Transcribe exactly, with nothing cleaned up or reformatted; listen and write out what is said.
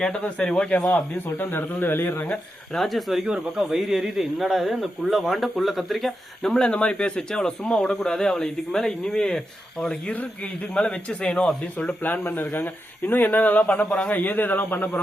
கேட்டதும் சரி ஓகேவா அப்படின்னு சொல்லிட்டு அந்த இடத்துல இருந்து வெளியிடுறாங்க. ராஜேஸ்வரிக்கு ஒரு பக்கம் வயிறு எரியுது. என்னடா இது, அந்த குள்ள வாண்ட குள்ள கத்திரிக்காய் நம்மள இந்த மாதிரி பேசிச்சு, அவளை சும்மா விடக்கூடாது, அவளை இதுக்கு மேல இனிமே அவளை இருக்கு இதுக்கு மேல வச்சு செய்யணும் அப்படின்னு சொல்லிட்டு பிளான் பண்ணிருக்காங்க. இன்னும் என்னென்னலாம் பண்ண போறாங்க, ஏது எதெல்லாம் பண்ண போறாங்க.